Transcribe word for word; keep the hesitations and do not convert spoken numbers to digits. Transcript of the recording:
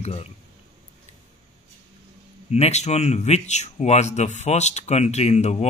Girl. Next one, which was the first country in the world?